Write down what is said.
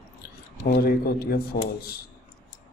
और एक होती है फॉल्स।